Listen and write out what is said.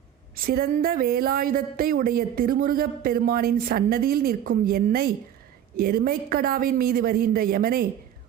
சிறந்த வேலாயுதத்தை உடைய திருமுருகப் பெருமானின் சன்னதியில் நிற்கும் என்னை எருமைக்கடாவின் மீது வருகின்ற யமனே,